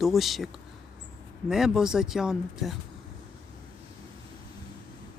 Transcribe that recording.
Дощик, небо затягнуте.